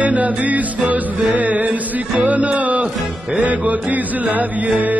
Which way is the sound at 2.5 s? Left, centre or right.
Right.